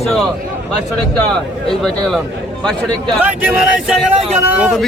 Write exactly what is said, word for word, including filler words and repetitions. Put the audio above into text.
বাইশশো টাকা, এই বাইটা গেলাম বাইশশো টাকা। কত?